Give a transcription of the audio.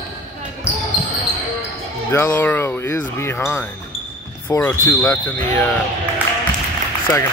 Del Oro is behind. 4:02 left in the second.